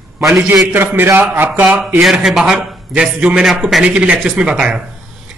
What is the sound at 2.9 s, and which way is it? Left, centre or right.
A man's voice, centre.